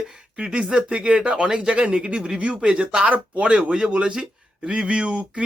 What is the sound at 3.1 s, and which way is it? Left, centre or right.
Speech, right.